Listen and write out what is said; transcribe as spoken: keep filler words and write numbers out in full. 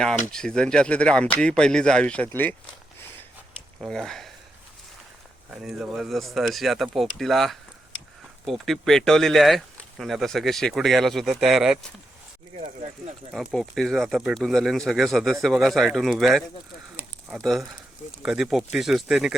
आम सीझनची असली तरी आमचीही पहिलीच आहे आयुष्यातली बघा. आणि जबरदस्त अशी आता पोपटीला पोपटी पेटवलेली आहे आणि आता सगळे शेकूट घ्यायला सुद्धा तयार आहेत. हा, पोपटी आता पेटून झाले आणि सगळे सदस्य बघा साईटून उभे आहेत. आता कधी पोपटी सुचते आणि.